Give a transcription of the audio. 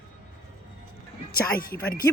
যাই এবার গিয়ে।